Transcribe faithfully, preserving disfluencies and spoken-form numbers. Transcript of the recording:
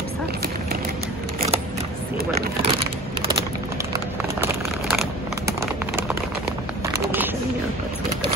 Let's see what we have. I'll show you. Let's get this.